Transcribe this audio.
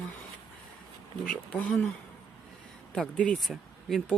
Дуже погано. Так, дивіться, він.